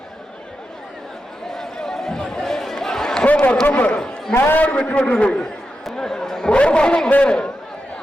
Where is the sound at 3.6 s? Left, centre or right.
Left.